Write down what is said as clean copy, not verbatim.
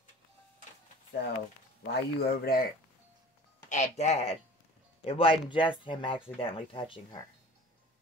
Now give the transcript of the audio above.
So, while you over there at Dad, it wasn't just him accidentally touching her.